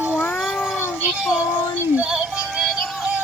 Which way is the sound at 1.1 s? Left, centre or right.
Centre.